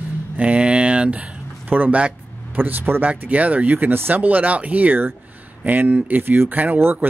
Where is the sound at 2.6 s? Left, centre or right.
Right.